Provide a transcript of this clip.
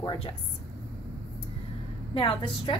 Gorgeous. Now the stretch